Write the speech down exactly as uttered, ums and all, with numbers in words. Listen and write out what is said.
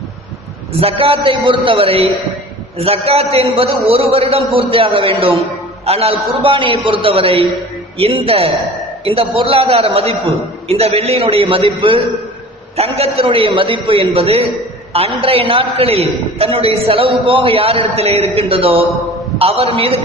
ஜக்காத்தை பொறுத்தவரை ஜக்காத் என்பது ஒரு வருடம் பூர்த்தியாக வேண்டும். ஆனால் குர்பானியை பொறுத்தவரை இந்த இந்த பொருளாதார மதிப்பு, இந்த வெள்ளியினுடைய மதிப்பு, தங்கத்தினுடைய மதிப்பு என்பது அன்றைய நாட்களில் தன்னுடைய செலவு போக யாரிடத்திலே இருக்கின்றதோ அவர் மீது.